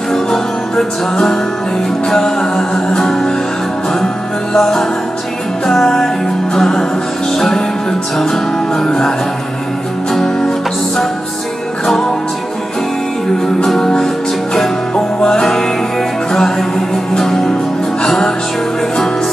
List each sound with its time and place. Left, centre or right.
0.1 s music: centre
3.0 s music: centre
4.6 s music: centre
11.8 s music: centre
13.7 s music: centre
16.3 s music: centre